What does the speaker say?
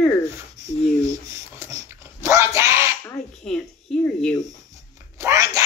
You. I can't hear you.